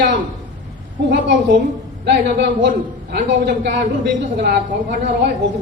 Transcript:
ยาม ผู้บังคับกองผสมได้นำกำลังพลฐานกองประจำการรุ่นปีพุทธศักราช 2566